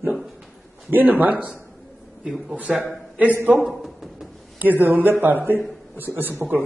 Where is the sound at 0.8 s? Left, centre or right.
Right.